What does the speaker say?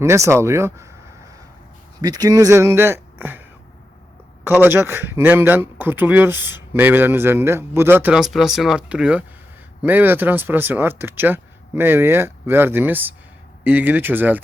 Ne sağlıyor? Bitkinin üzerinde kalacak nemden kurtuluyoruz meyvelerin üzerinde. Bu da transpirasyonu arttırıyor. Meyvede transpirasyon arttıkça meyveye verdiğimiz ilgili çözelti.